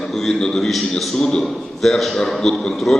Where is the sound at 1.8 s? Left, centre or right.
Centre.